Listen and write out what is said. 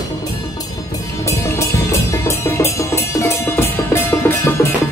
(no speech)